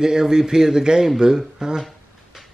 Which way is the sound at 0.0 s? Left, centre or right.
Centre.